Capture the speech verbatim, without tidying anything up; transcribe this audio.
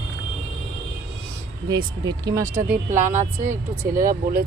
বেশ ভেটকি মাছটা দিয়ে প্ল্যান আছে, একটু ছেলেরা বলে।